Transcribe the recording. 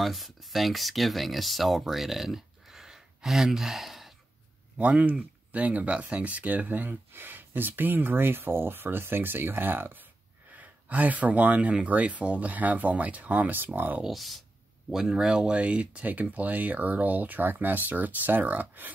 Thanksgiving is celebrated. And one thing about Thanksgiving is being grateful for the things that you have. I, for one, am grateful to have all my Thomas models. Wooden Railway, Take and Play, Ertl, Trackmaster, etc.